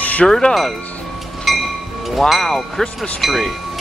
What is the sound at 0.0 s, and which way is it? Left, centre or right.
Music, left.